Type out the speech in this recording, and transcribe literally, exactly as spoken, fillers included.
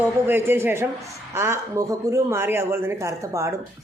Soap ഉപയോഗിച്ചതിന് ശേഷം ആ മുഖക്കുരു മാറി, അതുപോലെ തന്നെ കറുത്ത പാടും.